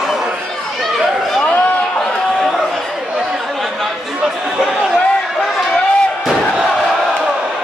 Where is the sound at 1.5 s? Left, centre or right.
Left.